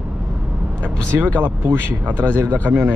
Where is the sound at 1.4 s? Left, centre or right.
Right.